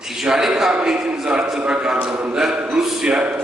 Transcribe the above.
Ticari kabiliyetimizi arttırmak anlamında Rusya,